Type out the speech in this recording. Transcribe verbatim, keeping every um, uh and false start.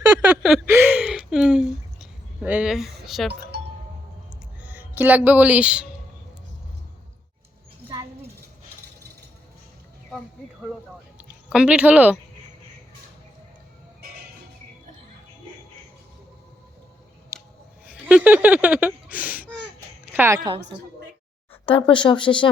হুম, এই যে সব কি লাগবে বলিস। কমপ্লিট হলো তাহলে? কমপ্লিট হলো। খা খা। তারপর সবশেষে।